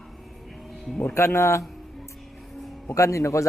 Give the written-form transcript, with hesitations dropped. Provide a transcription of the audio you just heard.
Một cân thì nó có giá.